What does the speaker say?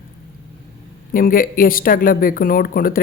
ನಿಮಗೆ ಎಷ್ಟಾಗಲ ಬೇಕು ನೋಡಿಕೊಂಡು.